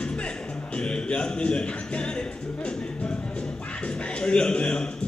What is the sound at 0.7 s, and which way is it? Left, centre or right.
Speech, centre.